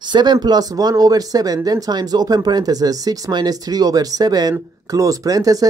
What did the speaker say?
7 plus 1 over 7, then times open parenthesis 6 minus 3 over 7, close parenthesis.